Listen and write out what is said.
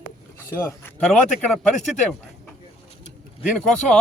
తర్వాత ఇక్కడ పరిస్థితి ఏమిటి? దీనికోసం.